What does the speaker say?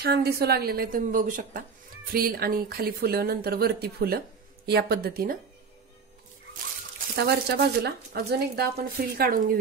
छान दिसू लागलेलं आहे, तुम्ही बघू शकता. फ्रील आणि खाली फुलं, नंतर वरती फुलं या पद्धतीनं. आता वरच्या बाजूला अजून एकदा आपण फ्रील काढून घेऊया.